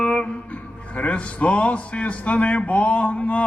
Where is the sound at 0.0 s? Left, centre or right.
Left.